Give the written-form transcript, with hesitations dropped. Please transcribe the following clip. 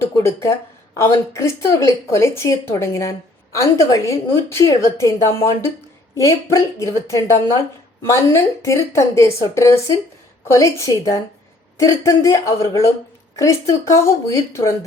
கொடுக்க அவன் கிறிஸ்தவர்களை கொலை செய்ய தொடங்கினான். அந்த வழியில் 175ஆம் ஆண்டு ஏப்ரல் 22ஆம் நாள் மன்னன் திருத்தந்தை சொட்டரசின் கொலை செய்தான். திருத்தந்தை அவர்களும் கிறிஸ்துவுக்காக உயிர் துறந்து.